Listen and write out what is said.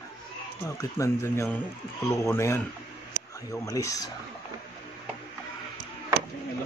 Bakit nandyan yung kuluko na yan? Ayaw umalis.